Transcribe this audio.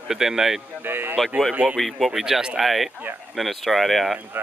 But then they, like what we just ate, then it's dried out.